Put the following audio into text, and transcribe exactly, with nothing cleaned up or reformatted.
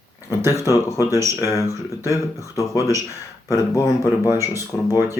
Ти, хто ходиш, е, ти, хто ходиш перед Богом, перебуваєш у скорботі.